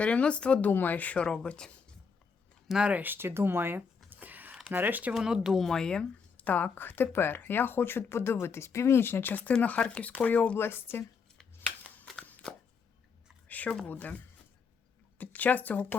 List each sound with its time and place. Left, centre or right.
0.0 s speech: centre
2.6 s speech: centre
5.1 s speech: centre
6.3 s speech: centre
10.6 s speech: left
13.5 s a sound: centre
13.8 s speech: centre
15.2 s speech: centre